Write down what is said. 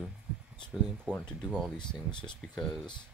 It's really important to do all these things just because.